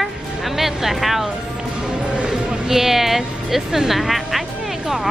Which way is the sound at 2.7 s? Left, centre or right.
Centre.